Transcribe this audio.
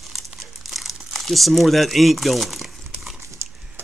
Get some more of that ink going.